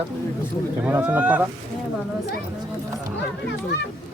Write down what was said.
কেমন আছেন আপনারা? হ্যাঁ, ভালো আছি। আপনারা ভালো আছেন?